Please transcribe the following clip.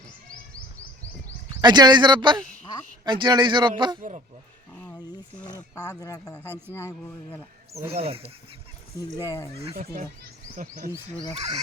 ಅಂಚಿನಾಳ ಈಶ್ವರಪ್ಪ, ಅಂಚಿನಾಳ ಈಶ್ವರಪ್ಪ. ಈಶ್ವರಪ್ಪ ಆದ್ರೆ ಹಂಚಿನಾಗ ಹೋಗಲ್ಲ. ಇಲ್ಲೇ ಈಶ್ವರಪ್ಪ.